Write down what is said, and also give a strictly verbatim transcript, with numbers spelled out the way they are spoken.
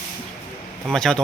ถ้ามาเช่าตรง